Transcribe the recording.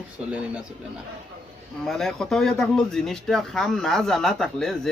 চলে নি না চলে না। মানে কথা হইয়া থাকলো জিনিসটা খাম না জানা থাকলে।